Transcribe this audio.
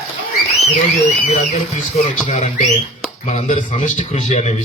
ఈరోజు మీరందరూ తీసుకొని వచ్చినారంటే మనందరి సమిష్టి కృషి అనే.